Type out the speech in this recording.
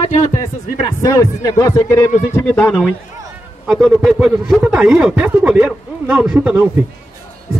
Adianta essas vibrações, esses negócios aí querendo nos intimidar, não, hein? A dor no peito, depois não chuta daí, ó, testa o goleiro. Não, não chuta não, filho.